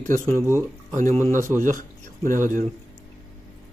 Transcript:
Sonra bu anemon nasıl olacak? Çok merak ediyorum.